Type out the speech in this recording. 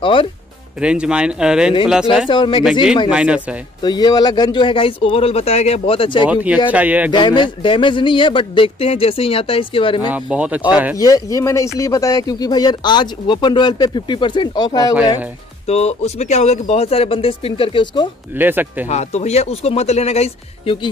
और range plus है और मैगजीन माइनस है। तो ये वाला गन जो है गाइस ओवरऑल बताया गया बहुत अच्छा है, क्योंकि अच्छा ये डैमेज नहीं है, बट देखते हैं जैसे ही आता है इसके बारे में। हाँ, बहुत अच्छा है। ये मैंने इसलिए बताया क्योंकि भाई यार आज वेपन रॉयल पे 50% ऑफ आया हुआ है, तो उसमें क्या होगा कि बहुत सारे बंदे स्पिन करके उसको ले सकते हैं। हाँ, तो भैया उसको मत लेना गाइस, क्योंकि।